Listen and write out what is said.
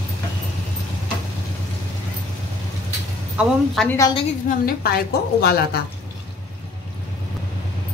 अब हम पानी डाल देंगे जिसमें हमने पाए को उबाला था।